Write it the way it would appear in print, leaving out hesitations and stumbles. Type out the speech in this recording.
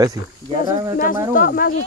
Ya agarraron el camarón. Me asustó.